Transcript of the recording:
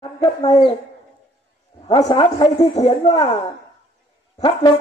ครับใน ภาษาไทยที่เขียนว่า พัดลง